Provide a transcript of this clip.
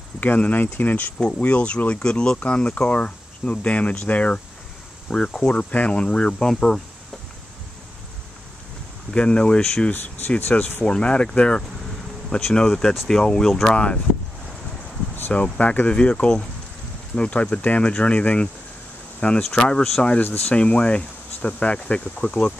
Again, the 19-inch sport wheels, really good look on the car. There's no damage there. Rear quarter panel and rear bumper. Again, no issues. See, it says 4MATIC there. Let you know that that's the all-wheel drive. So back of the vehicle, no type of damage or anything. Down this driver's side is the same way. Step back, take a quick look.